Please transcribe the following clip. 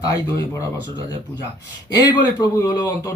তাই দই বড় রাজার পূজা। এই বলে প্রভু হলো অন্তর।